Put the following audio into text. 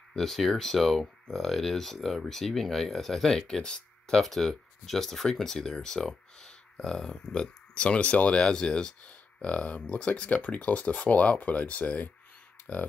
This here, so it is receiving. I think it's tough to adjust the frequency there. So, but so I'm going to sell it as is. Looks like it's got pretty close to full output, I'd say.